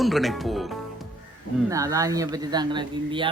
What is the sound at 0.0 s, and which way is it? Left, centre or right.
Speech, centre.